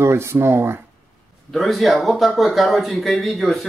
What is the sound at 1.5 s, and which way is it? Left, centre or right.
Speech, centre.